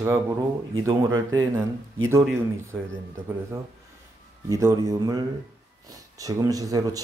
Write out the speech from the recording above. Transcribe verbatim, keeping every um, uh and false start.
지갑으로 이동을 할 때에는 이더리움이 있어야 됩니다. 그래서 이더리움을 지금 시세로.